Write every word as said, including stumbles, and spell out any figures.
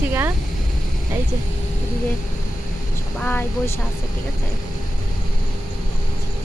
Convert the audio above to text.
ঠিক আছে, এই যে এদিকে সবাই বসে আছে, ঠিক আছে।